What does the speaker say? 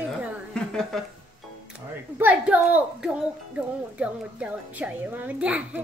All right. But don't show your mom and dad.